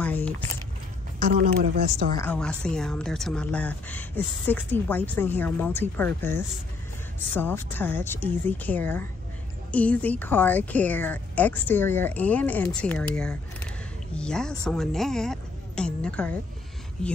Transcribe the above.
Wipes. I don't know where the rest are. Oh, I see them. They're to my left. It's 60 wipes in here, multi-purpose, soft touch, easy care, easy car care, exterior and interior. Yes, on that. In the cart.